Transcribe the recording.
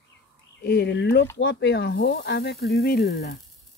Et l'eau propre est en haut avec l'huile.